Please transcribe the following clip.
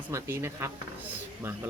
มาตินะครับ มา